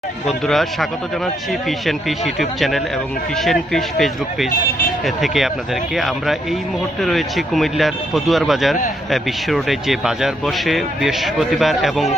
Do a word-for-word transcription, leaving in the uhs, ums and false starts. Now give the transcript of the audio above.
বন্ধুরা, স্বাগত জানাচ্ছি fish and fish YouTube channel এবং fish and fish Facebook page থেকে আপনাদেরকে। আমরা এই মুহূর্তে রয়েছি কুমিল্লার পদুয়ার বাজার, বিশ্ব রোডে যে বাজার বসে বৃহস্পতিবার এবং।